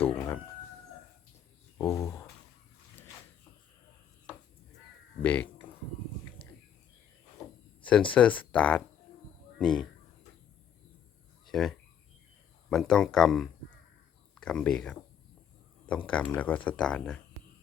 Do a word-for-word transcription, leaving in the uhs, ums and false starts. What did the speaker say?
สูงครับ โอ้ เบรก เซนเซอร์สตาร์ท นี่ ใช่ไหม มันต้องกำกำเบรกครับ ต้องกำแล้วก็สตาร์ทนะ